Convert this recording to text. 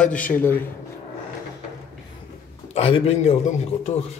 Haydi şeyleri. Hadi bän geldim, готов.